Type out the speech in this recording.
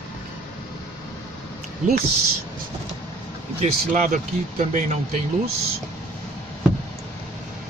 Luz. Desse lado aqui também não tem luz.